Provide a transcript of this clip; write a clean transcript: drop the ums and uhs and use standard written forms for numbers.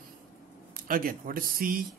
Again, what is C?